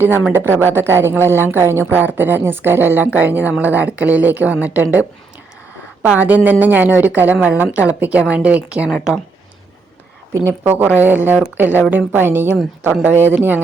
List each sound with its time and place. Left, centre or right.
0.0 s speech: right
10.4 s speech: right